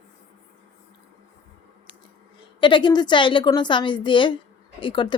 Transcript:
এটা কিন্তু চাইলে কোনো চামচ দিয়ে করতে।